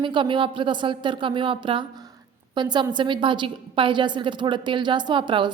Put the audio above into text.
तुम्ही कमी वापरत असाल तर कमी वापरा, पण चमचमीत भाजी पाहिजे असेल तर थोडं तेल जास्त वापरावं.